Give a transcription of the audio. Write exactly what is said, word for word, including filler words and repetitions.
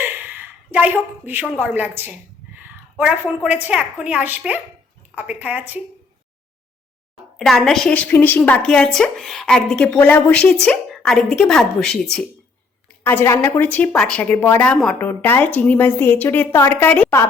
যাই হোক, ভীষণ গরম লাগছে। ওরা ফোন করেছে, এক্ষুনি আসবে, অপেক্ষায় আছি। রান্না শেষ, ফিনিশিং বাকি আছে। একদিকে পোলাও বসিয়েছি, আরেকদিকে ভাত বসিয়েছি। আজ রান্না করেছি পাট শাকের বড়া, মটর ডাল, চিংড়ি মাছ দিয়ে এঁচোড়ের তরকারি।